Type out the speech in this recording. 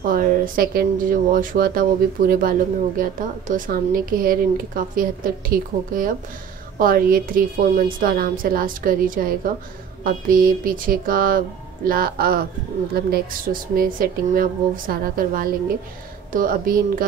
और सेकंड जो वॉश हुआ था वो भी पूरे बालों में हो गया था। तो सामने के हेयर इनके काफ़ी हद तक ठीक हो गए अब, और ये 3-4 मंथ्स तो आराम से लास्ट कर ही जाएगा। अब ये पीछे का मतलब नेक्स्ट उसमें सेटिंग में अब वो सारा करवा लेंगे। तो अभी इनका।